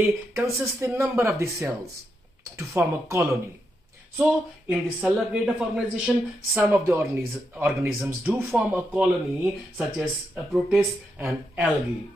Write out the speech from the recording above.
They consist the number of the cells to form a colony. So in the cellular grade of organization, some of the organisms do form a colony, such as a protist and algae.